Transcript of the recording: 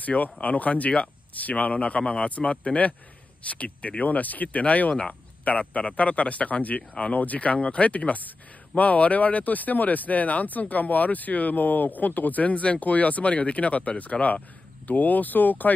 よ。あの感じが。島の仲間が集まってね、仕切ってるような仕切ってないような、タラッタラタラタラした感じ、あの時間が帰ってきます。まあ我々としてもですね、なんつうんかもうある種もうここのとこ全然こういう集まりができなかったですから、同窓会。